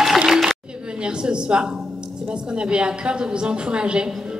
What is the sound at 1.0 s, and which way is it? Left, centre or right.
A woman's voice, right.